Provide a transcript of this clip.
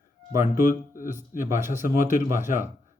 Bantu भाषा समूहातील भाषा.